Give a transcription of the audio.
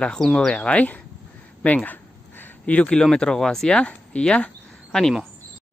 Jungo gea, bai? Venga, 3 kilometro goaz ia, animo.